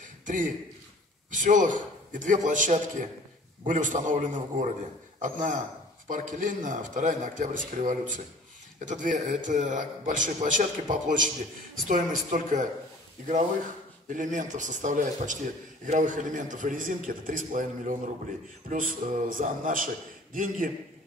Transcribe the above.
Три в селах и две площадки были установлены в городе. Одна в парке Ленина, а вторая на Октябрьской революции. Это большие площадки по площади. Стоимость только игровых элементов составляет почти игровых элементов и резинки, это 3,5 миллиона рублей. Плюс за наши деньги.